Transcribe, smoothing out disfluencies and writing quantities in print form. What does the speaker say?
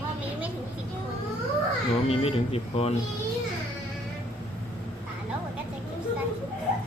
ว่ามีไม่ถึง10คน หนูมีไม่ถึง10คน ป่าแล้วมันก็จะเก็บไส้